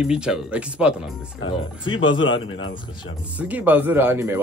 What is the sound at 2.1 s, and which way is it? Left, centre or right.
Speech, centre.